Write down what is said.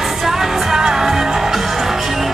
Start time.